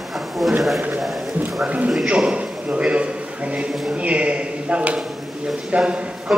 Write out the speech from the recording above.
A cuore soprattutto dei giovani. Io vedo nelle mie lauree di università.